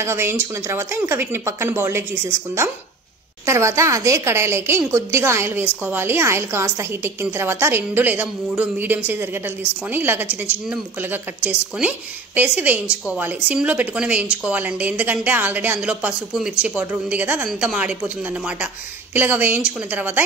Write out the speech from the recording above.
ఇలాగ వేయించుకున్న తర్వాత ఇంకా వీటిని పక్కన బౌల్లోకి తీసేసుకుందాం. తర్వాత అదే కడాయిలోకి ఇంకొద్దిగా ఆయిల్ వేసుకోవాలి. ఆయిల్ కాస్త హీట్ ఎక్కిన తర్వాత 2 లేదా 3 మీడియం సైజ్ ఎర్రగడ్డలు తీసుకొని ఇలాగ చిన్న చిన్న ముక్కలుగా కట్ చేసుకొని వేసి వేయించుకోవాలి. సిమ్లో పెట్టుకొని వేయించుకోవాలండి, ఎందుకంటే ఆల్రెడీ అందులో పసుపు మిర్చి పౌడర్ ఉంది కదా, అదంతా మాడిపోతుంది అన్నమాట. ఇలాగ వేయించుకున్న తర్వాత.